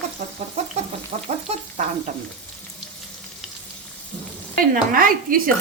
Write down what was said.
కొత్త కొత్త కొత్త కొత్త కొత్త కొత్త కొత్త అంటుంది. అయిందమ్మా, ఇది తీసేద్దాం.